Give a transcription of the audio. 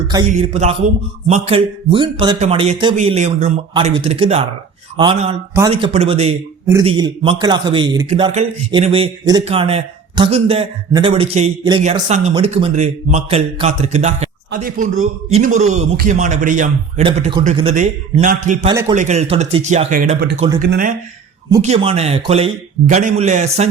கையில் இருப்பதாகவும் மக்கள் வீண் பதட்டம் அடைய தேவையில்லை என்றும் அறிவித்திருக்கிறார். ஆனால் பாதிக்கப்படுவது இறுதியில் மக்களாகவே இருக்கின்றார்கள். எனவே இதற்கான தகுந்த நடவடிக்கை இலங்கை அரசாங்கம் எடுக்கும் என்று மக்கள் காத்திருக்கின்றார்கள். அதே போன்று இன்னும் ஒரு முக்கியமான விடயம் இடம்பெற்றுக் கொண்டிருக்கின்றது. நாட்டில் பல கொலைகள் தொடர்ச்சியாக இடம்பெற்றுக் கொண்டிருக்கின்றன. முக்கியமான கொலை கணேமுல்ல.